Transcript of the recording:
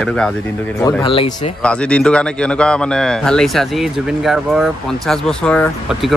কেনেকুৱা আজিৰ দিনটো কেনেকুৱা? বহুত ভাল লাগিছে। আজিৰ দিনটোৰ কাৰণে কেনেকুৱা মানে? ভাল লাগিছে। আজি জুবিন গাৰ্গৰ 50 বছৰ অতিক্ৰম।